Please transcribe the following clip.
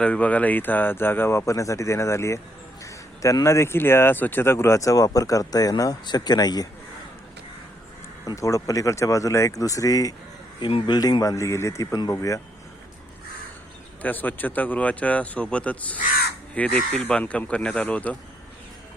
विभागाला ही जागा वापरण्यासाठी देण्यात आली आहे. त्यांना देखील या स्वच्छतागृहाचा वापर करता येणं शक्य नाही आहे. पण थोडं पलीकडच्या बाजूला एक दुसरी बिल्डिंग बांधली गेली आहे, ती पण बघूया. त्या स्वच्छतागृहाच्या सोबतच हे देखील बांधकाम करण्यात आलं होतं.